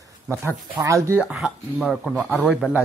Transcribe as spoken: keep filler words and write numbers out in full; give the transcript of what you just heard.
ꯃꯊꯛ ꯈ꯭ꯋꯥꯏꯒꯤ ꯀꯩꯅꯣ ꯑꯔꯣꯏꯕ ꯂꯥꯏ।